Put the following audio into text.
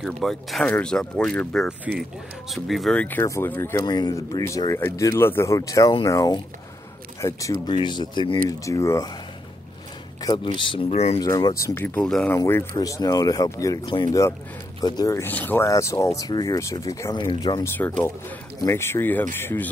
Your bike tires up or your bare feet. So be very careful if you're coming into the breeze area. I did let the hotel know at Two Breeze that they needed to cut loose some brooms and let some people down on Wayfirst know to help get it cleaned up. But there is glass all through here, so if you're coming to Drum Circle, make sure you have shoes.